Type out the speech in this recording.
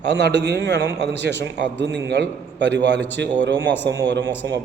അത് നടുകയും വേണം. അതിനുശേഷം അത് നിങ്ങൾ പരിപാലിച്ച് ഓരോ മാസം ഓരോ മാസം.